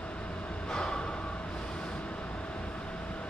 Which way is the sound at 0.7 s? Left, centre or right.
Left.